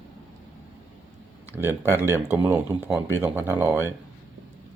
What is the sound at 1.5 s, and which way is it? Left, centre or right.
Speech, centre.